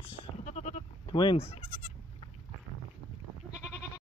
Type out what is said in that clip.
Twins.